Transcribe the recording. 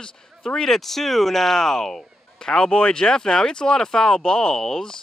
3-2 now. Cowboy Jeff now, he hits a lot of foul balls.